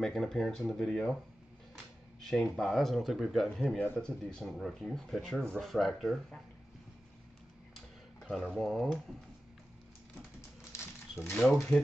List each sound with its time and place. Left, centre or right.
0.0 s speech: centre
2.2 s speech: centre
4.0 s a man's voice: centre
7.7 s a sound: centre
10.7 s a sound: left
11.3 s speech: centre